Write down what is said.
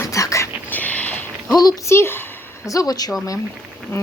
Так. Голубці з овочами.